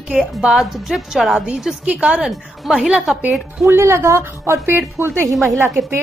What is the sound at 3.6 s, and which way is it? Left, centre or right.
Speech, right.